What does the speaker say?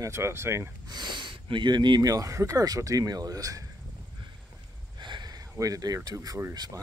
That's what I was saying. When you get an email, regardless what the email is, wait a day or two before you respond.